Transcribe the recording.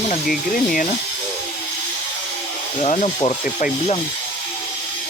Nagi-green yan, ah. Ano, 45 lang.